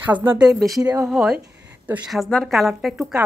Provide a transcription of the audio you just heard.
সাজনাতে বেশি দেওয়া হয়, তো সাজনার কালারটা একটু কালো।